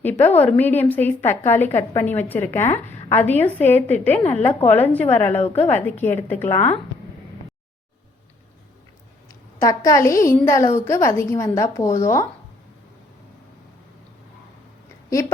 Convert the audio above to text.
இப்போ ஒரு medium size தக்காளி கட் பண்ணி வச்சுருக்கேன். அதையும் சேர்த்துட்டு நல்லா குழஞ்சி வர அளவுக்கு வதக்கி எடுத்துக்கலாம். தக்காளி இந்த அளவுக்கு வதக்கி வந்தால் போதும். இப்போ